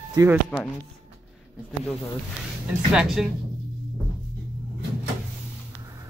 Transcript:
Dewhurst buttons. Instant hose. Inspection.